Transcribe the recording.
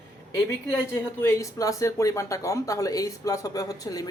এই বিক্রিয়ায় যেহেতু এইচ প্লাসের পরিমাণটা কম, তাহলে এইচ প্লাস হবে হচ্ছে।